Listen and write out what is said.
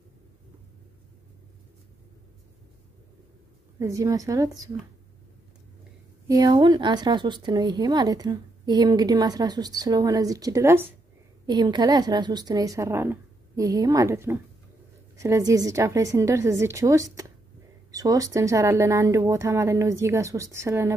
በዚህ መሰረት ይሄ አሁን 13 ነው ይሄ ማለት ነው። ይሄም እንግዲህ 13 ስለሆነ እዚች ድረስ ይሄም ከላይ 13 ነው የሰራ ነው ይሄ ማለት ነው። ስለዚህ እዚህ ጫፍ ላይ ስንደርስ እዚች ውስጥ 3 እንሰራለን አንድ ቦታ ማለት ነው። እዚህ ጋር 3 ስለነበረ።